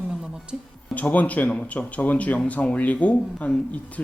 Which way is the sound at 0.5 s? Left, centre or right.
Centre.